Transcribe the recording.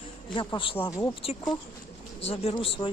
Я пошла в оптику, заберу свою.